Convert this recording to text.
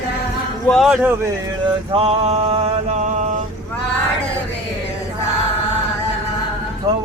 वाढवेळ झाला.